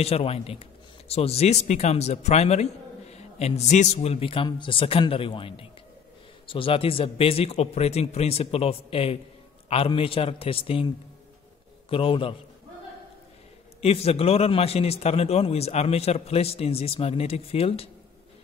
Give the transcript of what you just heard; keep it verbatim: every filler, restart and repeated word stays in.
Winding. So this becomes the primary and this will become the secondary winding. So that is the basic operating principle of a armature testing growler. If the growler machine is turned on with armature placed in this magnetic field,